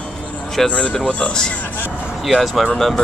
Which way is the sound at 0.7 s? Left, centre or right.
Left.